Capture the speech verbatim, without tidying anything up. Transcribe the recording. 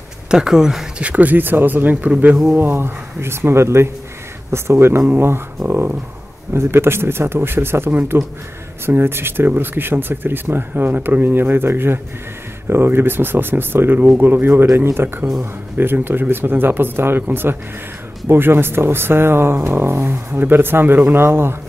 Tak těžko říct, ale vzhledem k průběhu a že jsme vedli za stavu jedna nula mezi čtyřicátou pátou a šedesátou minutu jsme měli tři čtyři obrovské šance, které jsme neproměnili, takže kdyby jsme se vlastně dostali do dvougólového vedení, tak věřím to, že bychom ten zápas dotáhli do konce. Bohužel nestalo se a Liberec nám vyrovnal a